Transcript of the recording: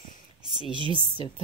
C'est juste.